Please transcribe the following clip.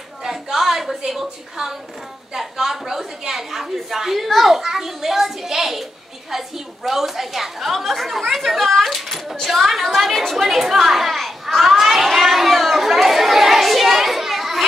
That God was able to come, that God rose again after dying. He lives today because he rose again. Oh, most of the words are gone. John 11:25. I am the resurrection.